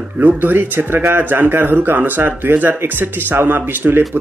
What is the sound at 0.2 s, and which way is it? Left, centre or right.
Speech, right.